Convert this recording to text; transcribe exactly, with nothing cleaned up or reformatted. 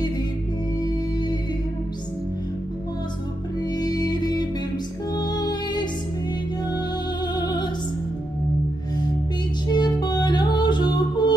Pirms, mazu brīdi pirms gaismiņas, viņš iet pa ļaužu.